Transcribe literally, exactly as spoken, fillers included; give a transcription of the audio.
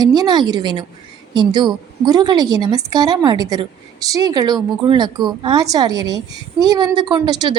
ಧನ್ಯನಾಗಿರುವೆನು ಎಂದು ಗುರುಗಳಿಗೆ ನಮಸ್ಕಾರ ಮಾಡಿದರು. ಶ್ರೀಗಳು ಮುಗುಳ್ನಕ್ಕು, ಆಚಾರ್ಯರೇ, ನೀವಂದುಕೊಂಡಷ್ಟು.